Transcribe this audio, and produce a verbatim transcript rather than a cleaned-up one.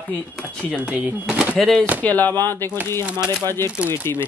काफी अच्छी चलती है जी। फिर इसके अलावा देखो जी हमारे पास ये टू एटी में।